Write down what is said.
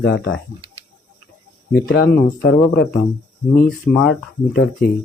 जात आहे. मित्रांनो, सर्वप्रथम मी स्मार्ट मीटरचे.